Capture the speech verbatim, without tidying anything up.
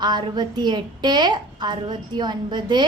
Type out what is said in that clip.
അറുപത്തിയെട്ട്, അറുപത്തി ഒൻപത്.